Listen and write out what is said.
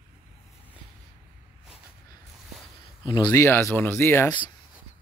Buenos días, buenos días.